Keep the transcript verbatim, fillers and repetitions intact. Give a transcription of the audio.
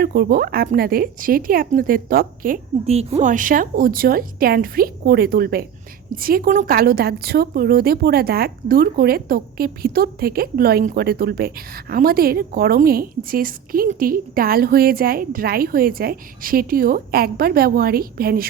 করব আপনাদের, যেটি আপনাদের ত্বককে দ্বিগুণ ফর্সা, উজ্জ্বল, ট্যান ফ্রি করে তুলবে। যে কোনো কালো দাগ ছোপ, রোদে পোড়া দাগ দূর করে ত্বককে ভিতর থেকে গ্লোয়িং করে তুলবে। আমাদের গরমে যে স্কিনটি ডাল হয়ে যায়, ড্রাই হয়ে যায়, সেটিও একবার ব্যবহারেই ভ্যানিশ।